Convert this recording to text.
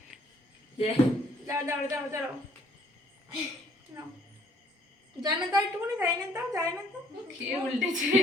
দাঁড়াও দাঁড়াও দাঁড়াও দাঁড়াও, নাও। জানা দাও একটুখানি, যাই না দাও, যাই না দাও। খেয়ে উল্টেছে।